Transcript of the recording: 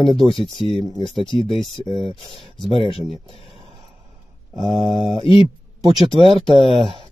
Мене досі ці статті десь збережені. І по-четверте,